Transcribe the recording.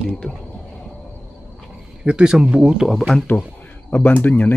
Dito. Ito isang buo to, anto. Abandon yan.